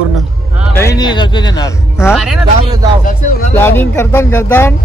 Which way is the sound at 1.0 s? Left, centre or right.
Centre.